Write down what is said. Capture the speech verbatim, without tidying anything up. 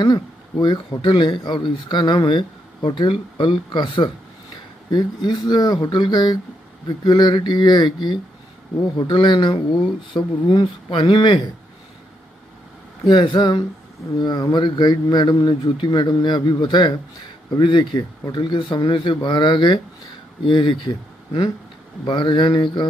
ना, वो एक होटल है और इसका नाम है होटल अल कासर। एक इस होटल का एक पिक्यूलरिटी ये है कि वो होटल है ना, वो सब रूम्स पानी में है। ये ऐसा हमारे गाइड मैडम ने, ज्योति मैडम ने अभी बताया। अभी देखिए होटल के सामने से बाहर आ गए, ये देखिए बाहर जाने का।